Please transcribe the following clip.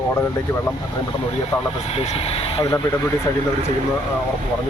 ഓടകളിലേക്ക് വെള്ളം എത്രയും പെട്ടെന്ന് ഒഴുകിയെത്താനുള്ള ഫെസിലിറ്റേഷൻ അതെല്ലാം PWD സൈഡിൽ നിന്ന് അവർ ചെയ്യുന്ന ഉറപ്പ് പറഞ്ഞു.